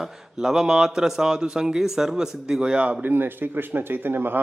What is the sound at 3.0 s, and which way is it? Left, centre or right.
Speech, right.